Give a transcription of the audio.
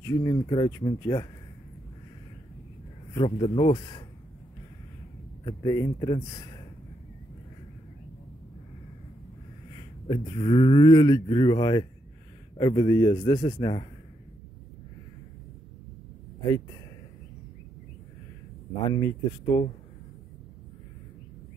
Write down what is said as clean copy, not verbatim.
Dune encroachment here from the north at the entrance. It really grew high over the years. This is now 8-9 meters tall.